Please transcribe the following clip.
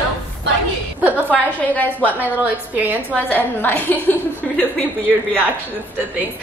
Funny. But before I show you guys what my little experience was and my really weird reactions to things,